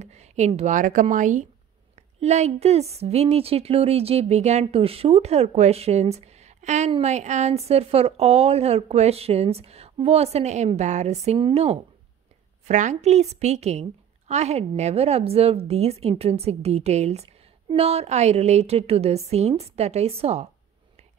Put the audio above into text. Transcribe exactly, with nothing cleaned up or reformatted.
In Dwarakamai? Like this, Vinnie Chitluri ji began to shoot her questions, and my answer for all her questions was an embarrassing no. Frankly speaking, I had never observed these intrinsic details, nor I related to the scenes that I saw.